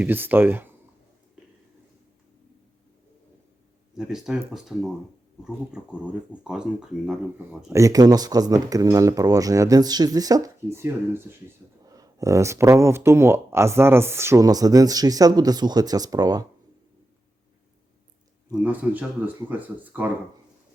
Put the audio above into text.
Підставі? На підставі постанови групи прокурорів у вказаному кримінальному провадженні. А яке у нас вказане кримінальне провадження? 1160? В кінці 1160. Справа в тому, а зараз що у нас 1160 буде слухатися справа? У нас на час буде слухатися скарга.